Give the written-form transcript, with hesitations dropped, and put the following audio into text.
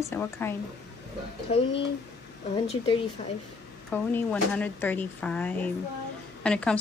So what kind? Pony 135. Pony 135. And it comes